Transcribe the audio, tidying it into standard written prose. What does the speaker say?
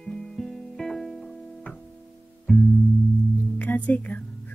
風が。